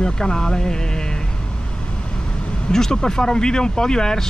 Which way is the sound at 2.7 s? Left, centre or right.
Centre.